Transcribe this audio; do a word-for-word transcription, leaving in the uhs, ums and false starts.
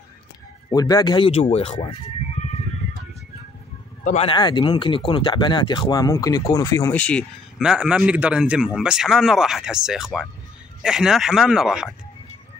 والباقي هيو جوا يا اخوان. طبعا عادي ممكن يكونوا تعبانات يا اخوان، ممكن يكونوا فيهم إشي ما ما بنقدر نذمهم، بس حمامنا راحت هسه يا اخوان، إحنا حمامنا راحت.